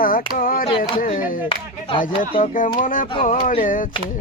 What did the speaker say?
করেছে, আজ তোকে মনে পড়েছে।